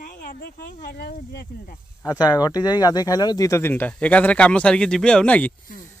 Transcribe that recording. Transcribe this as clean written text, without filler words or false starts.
ଆଚ୍ଛା, ଘଟି ଯାଇ ଗାଧେଇ ଖାଇଲା ବେଳକୁ 2ଟା 3ଟା, ଏକାଥରେ କାମ ସାରିକି ଯିବି ଆଉ, ନା କି?